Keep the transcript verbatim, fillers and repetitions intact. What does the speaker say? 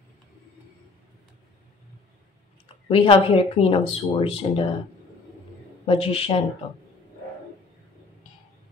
We have here Queen of Swords and the Magician to.